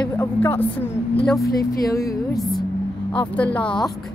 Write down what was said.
We've got some lovely views of the loch.